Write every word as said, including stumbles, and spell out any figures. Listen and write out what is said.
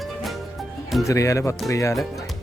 അഞ്ച് റിയാല്, പത്ത് റിയാല്.